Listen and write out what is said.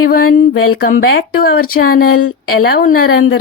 Everyone, welcome back to our channel. ఎలా ఉన్నారు అందరూ?